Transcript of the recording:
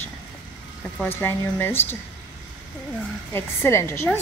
The first line you missed. Excellent, Rishank.